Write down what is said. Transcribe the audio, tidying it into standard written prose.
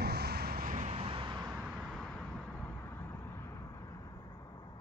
(no speech)